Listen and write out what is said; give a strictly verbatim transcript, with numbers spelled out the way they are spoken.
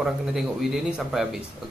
Korang kena tengok video ni sampai habis.